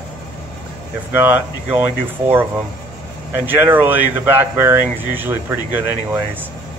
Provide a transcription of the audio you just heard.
If not, you can only do 4 of them. And generally, the back bearing is usually pretty good anyways.